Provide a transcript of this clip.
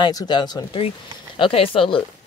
2023. Okay, so look.